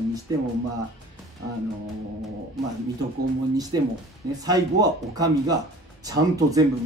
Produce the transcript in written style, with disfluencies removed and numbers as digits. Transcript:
にしても、まあ水戸黄門にしても、ね、最後はお上がちゃんと全部。